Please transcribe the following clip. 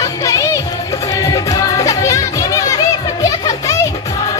थक गई। सखियां आगे नहीं आ रही, सखियां थक गई।